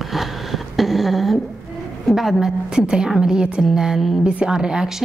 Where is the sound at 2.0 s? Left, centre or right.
Centre.